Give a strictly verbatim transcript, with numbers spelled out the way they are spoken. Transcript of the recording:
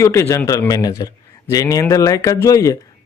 Deputy general manager, જેની અંદર લાયકાત જોઈએ.